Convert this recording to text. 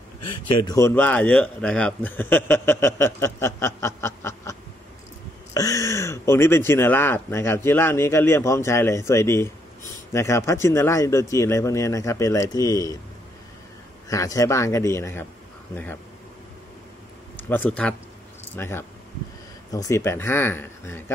เชิญโดนว่าเยอะนะครับ องค์นี้เป็นชินราชนะครับชินราชนี้ก็เลี่ยมพร้อมใช้เลยสวยดี นะครับพระชินราชอินโดจีนอะไรพวกนี้นะครับ เป็นอะไรที่ หาใช้บ้างก็ดีนะครับ วัดสุทัศน์นะครับ2485นะ